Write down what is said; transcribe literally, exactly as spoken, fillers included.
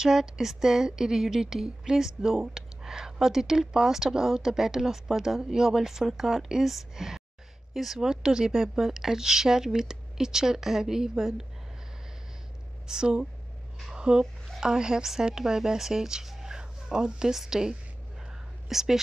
Strength is there in unity. Please note, a detailed past about the Battle of Badr, Yawm al-Furqan, is, is one to remember and share with each and every one. So, hope I have sent my message on this day, especially.